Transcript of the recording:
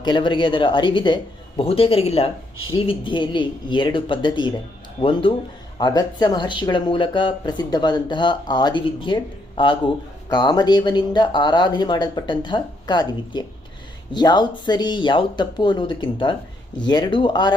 ಕೆಲವರಿಗೆ ಅದರ ಅರಿವಿದೆ, ಬಹುತೇಕರಿಗಿಲ್ಲ. ಶ್ರೀವಿದ್ಯೆಯಲ್ಲಿ ಎರಡು ಪದ್ಧತಿ ಇದೆ. ಒಂದು ಅಗಸ್ತ್ಯ ಮಹರ್ಷಿಗಳ ಮೂಲಕ ಪ್ರಸಿದ್ಧವಾದಂತಹ ಆದಿವಿದ್ಯೆ ಹಾಗೂ ಕಾಮದೇವನಿಂದ ಆರಾಧನೆ ಮಾಡಲ್ಪಟ್ಟಂತಹ ಕಾದಿವಿದ್ಯೆ. ಯಾವ್ದು ಸರಿ ಯಾವ್ದು ತಪ್ಪು ಅನ್ನೋದಕ್ಕಿಂತ ಎರಡೂ.